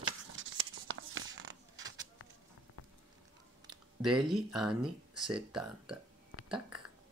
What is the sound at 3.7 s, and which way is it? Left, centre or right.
Speech, centre.